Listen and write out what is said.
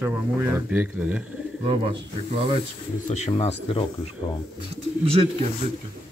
Przełamuje. Ale piękne, nie? Zobacz, jak laleczka. Jest 18 rok już gołąb. Brzydkie, brzydkie.